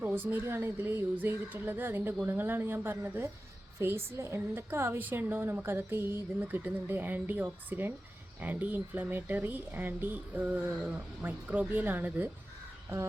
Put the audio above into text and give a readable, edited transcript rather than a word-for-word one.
റോസ്മേരിയാണ് ഇതിൽ യൂസ് ചെയ്തിട്ടുള്ളത്. അതിന്റെ ഗുണങ്ങളാണ് ഞാൻ പറഞ്ഞത്. ഫേസിൽ എന്തൊക്കെ ആവശ്യമുണ്ടോ നമുക്കതൊക്കെ ഇതിൽ നിന്ന് കിട്ടുന്നുണ്ട്. Anti oxidant, anti inflammatory, anti മൈക്രോബിയലാണിത്.